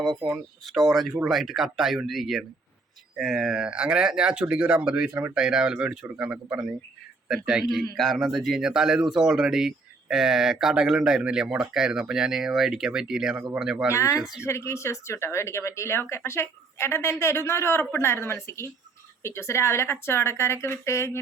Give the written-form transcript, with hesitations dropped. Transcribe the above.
Phone storage ഫുള്ളായിട്ട് കട്ടായിക്കൊണ്ടിരിക്കുകയാണ്. അങ്ങനെ ഞാൻ ചുട്ടിക്ക് ഒരു 50 പൈസ മിഠായി രാവിലെ മേടിച്ചു കൊടുക്കാന്നൊക്കെ പറഞ്ഞ് സെറ്റാക്കി. കാരണം എന്താ വെച്ച് കഴിഞ്ഞാൽ തലേ ദിവസം ഓൾറെഡി കടകളുണ്ടായിരുന്നില്ല, മുടക്കായിരുന്നു. അപ്പൊ ഞാൻ മേടിക്കാൻ പറ്റിയില്ല എന്നൊക്കെ പറഞ്ഞപ്പോൾ ആള് വിശ്വസിച്ചു. ഞാൻ ശരിക്കും വിശ്വസിച്ചു കേട്ടോ, മേടിക്കാൻ പറ്റിയില്ല. ഓക്കെ, പക്ഷെ ഏട്ടൻ എന്തെങ്കിലും തരുന്ന ഒരു ഉറപ്പുണ്ടായിരുന്നു മനസ്സിക്ക്. പിറ്റേ ദിവസം രാവിലെ കച്ചവടക്കാരൊക്കെ വിട്ട് കഴിഞ്ഞിട്ട്.